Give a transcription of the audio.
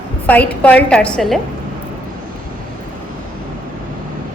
White pearl টার্সেলে।